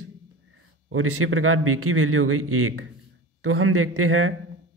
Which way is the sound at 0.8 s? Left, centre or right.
Right.